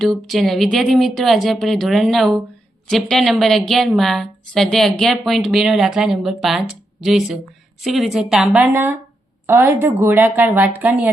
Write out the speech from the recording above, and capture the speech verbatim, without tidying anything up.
YouTube channel. વિદ્યાર્થી મિત્રો, આજે આપણે ધોરણ નવ, ચેપ્ટર નંબર અગિયારમાં સ્વાધ્યાય અગિયાર પોઈન્ટ બેનો દાખલા નંબર પાંચ જોઈશું. શું કીધું છે? તાંબાના અર્ધ ગોળાકાર વાટકાની.